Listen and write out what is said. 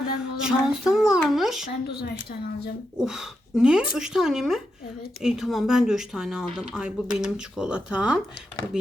Şansım varmış. Ben de o zaman 3 tane alacağım. Uf, ne? 3 tane mi? Evet. İyi tamam, ben de 3 tane aldım. Ay bu benim çikolatam. Bu